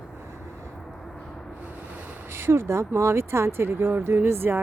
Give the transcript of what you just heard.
Şurada mavi tenteli gördüğünüz yer.